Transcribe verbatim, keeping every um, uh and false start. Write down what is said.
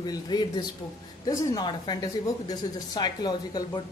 Will read this book. This is not a fantasy book, this is a psychological book.